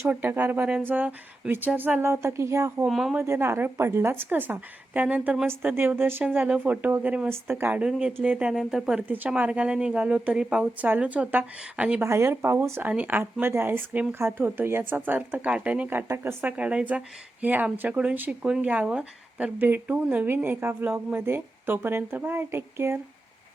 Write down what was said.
छोट्या कारभाऱ्यांचा विचार चालला होता की ह्या होमामध्ये नारळ पडलाच कसा. त्यानंतर मस्त देवदर्शन झालं, फोटो वगैरे मस्त काढून घेतले. त्यानंतर परतीच्या मार्गाला निघालो तरी पाऊस चालूच होता आणि बाहेर पाऊस आणि आतमध्ये आईस्क्रीम खात होतो. याचाच अर्थ काट्याने काटा कसा काढायचा हे आमच्याकडून शिकून घ्यावं. तर भेटू नवीन एका व्लॉगमध्ये, तोपर्यंत bye, take care.